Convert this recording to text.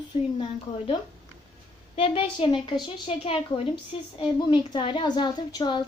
Suyundan koydum. Ve 5 yemek kaşığı şeker koydum. Siz bu miktarı azaltıp çoğaltabilirsiniz.